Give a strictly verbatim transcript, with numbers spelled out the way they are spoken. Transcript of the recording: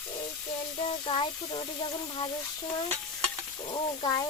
এই তেলটা গায়ে ফুটে ওঠে যখন ভাজার সময় ও গায়ে।